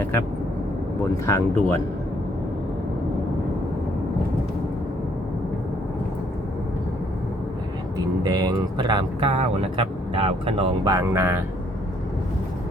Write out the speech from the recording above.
นะครับ บนทางด่วน ดินแดงพระราม 9นะครับ ดาวคะนองบางนา